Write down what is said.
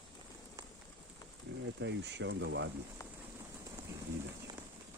Te już siądą ładnie. Widać.